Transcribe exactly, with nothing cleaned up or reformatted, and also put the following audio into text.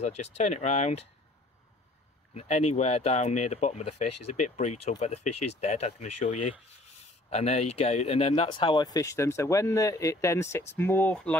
I just turn it round, and anywhere down near the bottom of the fish, it's a bit brutal, but the fish is dead, I can assure you. And there you go. And then that's how I fish them. So when the, it then sits more like